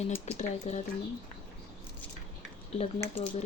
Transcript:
नक्की ट्राय करा तुम्ही लग्नात वगैरे.